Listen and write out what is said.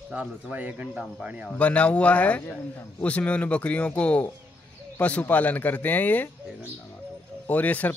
बना हुआ है, उसमें उन बकरियों को पशुपालन करते हैं ये। और ये सर।